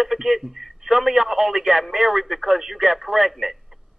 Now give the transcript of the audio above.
Certificate. Some of y'all only got married because you got pregnant.